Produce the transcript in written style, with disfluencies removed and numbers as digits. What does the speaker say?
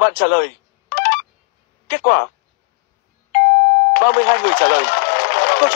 Bạn trả lời. Kết quả. 32 người trả lời. Câu.